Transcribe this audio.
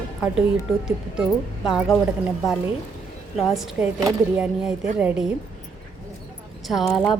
అటు ఇటు తిప్పుతూ బాగా ఉడకనివ్వాలి. లాస్ట్కి అయితే బిర్యానీ అయితే రెడీ. చాలా.